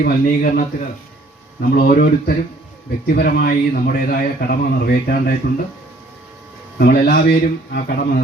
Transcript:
മലിനീകരണത്തിന് നമ്മൾ ഓരോരുത്തരും വ്യക്തിപരമായി നമ്മുടേതായ കടമ നിറവേറ്റേണ്ടതായിട്ടുണ്ട്. നമ്മളെല്ലാവരും ആ കടമ.